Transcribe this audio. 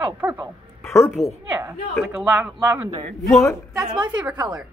Oh, purple. Purple? Yeah, no. Like a lavender. What? That's my favorite color.